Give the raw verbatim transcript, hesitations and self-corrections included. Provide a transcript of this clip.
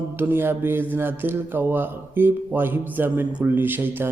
দুনিয়া বিজিনাতিল কাওয়াকিব ওয়া হিফজা মিন কুল্লি শাইতান।